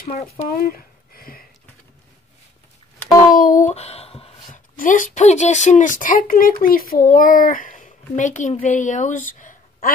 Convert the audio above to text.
Smartphone. So this position is technically for making videos.